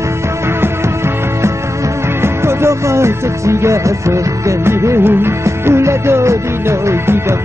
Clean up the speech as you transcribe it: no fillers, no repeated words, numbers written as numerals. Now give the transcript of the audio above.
子供たちが遊んでいる裏通りの日が。